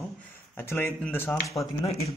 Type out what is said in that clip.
ஆக்சுவலாக இந்த சாக்ஸ் பார்த்தீங்கன்னா இது.